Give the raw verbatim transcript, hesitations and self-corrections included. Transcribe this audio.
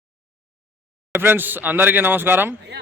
Friends, అందరికీ నమస్కారం.